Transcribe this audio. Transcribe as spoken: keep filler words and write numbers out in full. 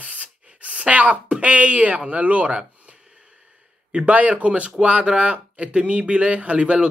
Bayern. Allora, il Bayern come squadra è temibile a livello.